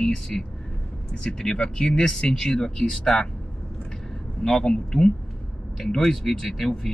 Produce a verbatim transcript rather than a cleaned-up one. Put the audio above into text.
Esse, esse trevo aqui. Nesse sentido aqui está Nova Mutum. Tem dois vídeos aí, tem o vídeo.